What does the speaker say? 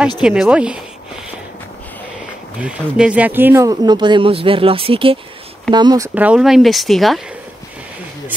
Ay, que me voy. Desde aquí no podemos verlo, así que vamos, Raúl va a investigar.